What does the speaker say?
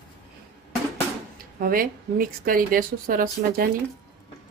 હવે મિક્સ કરી દેશું સરસ મજાની.